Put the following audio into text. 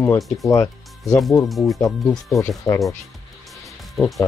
Теплозабор будет, обдув тоже хороший. Вот так.